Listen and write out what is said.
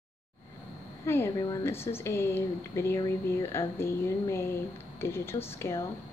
Hi everyone, this is a video review of the Yunmai digital scale.